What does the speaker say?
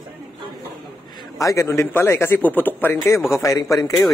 Ay, ganun din pala eh. Kasi puputok pa rin kayo, magka-firing pa rin kayo.